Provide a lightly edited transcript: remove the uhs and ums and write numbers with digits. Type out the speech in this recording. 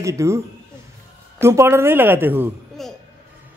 की तुम पाउडर नहीं लगाते हो? नहीं।